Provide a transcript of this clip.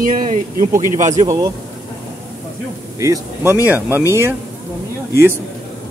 E um pouquinho de vazio, por favor. Vazio? Isso. Maminha, maminha. Maminha. Isso.